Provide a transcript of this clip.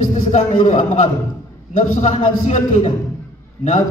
ስጋ ነይሩ ኣብ መቓብር፣ ነብሱ ከዓ ናብ ሲኦል ከይዳ፣ ናብ